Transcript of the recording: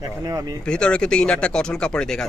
এখানেও আমি ভিতরে কিন্তু ইনারটা কটন কাপড়ে দেখা।